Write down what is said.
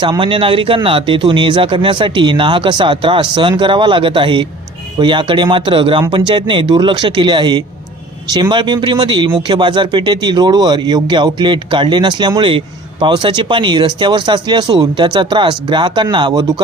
सामान्य नागरिकांना तेथून ये जा करण्यासाठी नाहक असा त्रास सहन करावा लागत आहे व याकडे मात्र ग्रामपंचायतने दुर्लक्ष केले आहे. शेंबाळ पिंपरीमधील मुख्य बाजारपेठेतील रोडवर योग्य आउटलेट काढले नसल्यामुळे पावसाचे पाणी रस्त्यावर साचले असून त्याचा त्रास ग्राहकांना व दुकान.